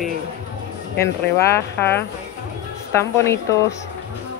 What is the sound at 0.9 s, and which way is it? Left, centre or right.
Speech, centre.